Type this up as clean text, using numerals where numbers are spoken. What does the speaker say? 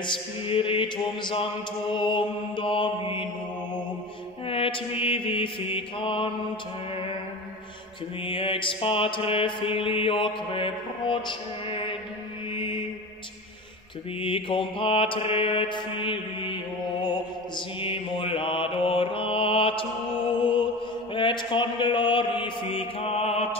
Spiritum Sanctum Dominum et vivificantem, qui ex Patre Filioque procedit, qui cum Patre et Filio simul adoratur et conglorificatur.